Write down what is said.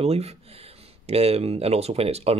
believe. And also when it's